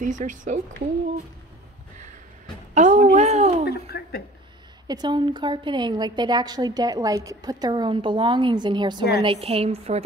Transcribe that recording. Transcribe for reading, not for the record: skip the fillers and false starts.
These are so cool. Oh, wow. A little bit of carpet. Its own carpeting. Like they'd actually put their own belongings in here. So when they came for